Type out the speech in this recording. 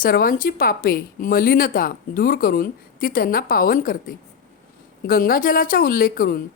सर्वांची पापे, मलिनता दूर करून ती त्यांना पावन करते. गंगाजलाचा उल्लेख करून.